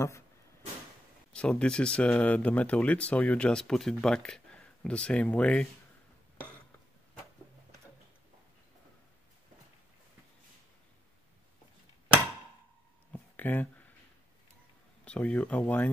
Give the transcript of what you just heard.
So this is the metal lid, so you just put it back the same way. Okay, so you align.